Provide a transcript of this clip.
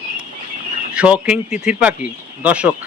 শৌখিন তিথির পাখি। দর্শক,